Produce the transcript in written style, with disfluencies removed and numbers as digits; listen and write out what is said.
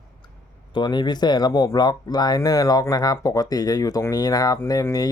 ตัวนี้พิเศษระบบล็อก liner lock นะครับ ปกติจะอยู่ตรงนี้นะครับเล่มนี้